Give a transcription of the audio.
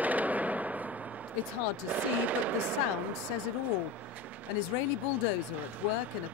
It's hard to see, but the sound says it all. An Israeli bulldozer at work in a